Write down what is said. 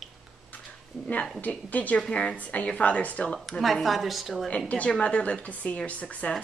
Now, did your parents, and your father still living? My father's still living. And did your mother live to see your success?